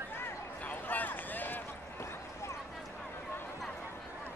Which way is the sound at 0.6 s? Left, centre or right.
Left.